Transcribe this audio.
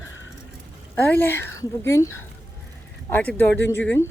Öyle bugün artık dördüncü gün.